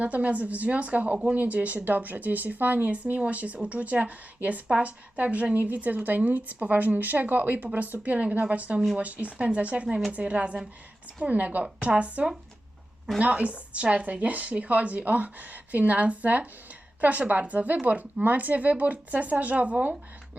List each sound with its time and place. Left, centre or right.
0.0 s a woman's voice: right